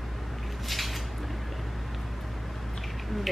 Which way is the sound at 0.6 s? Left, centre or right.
Centre.